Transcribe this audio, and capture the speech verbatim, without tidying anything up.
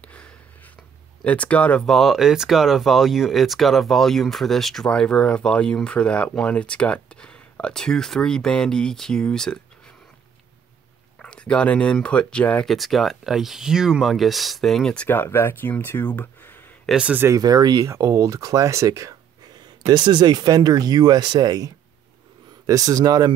It's got a vol. It's got a volume. It's got a volume for this driver, a volume for that one. It's got uh, two, three band E Qs. It's got an input jack. It's got a humongous thing. It's got vacuum tube. This is a very old classic. This is a Fender U S A. This is not a